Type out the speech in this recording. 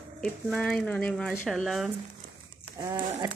इतना इन्होंने माशाल्लाह।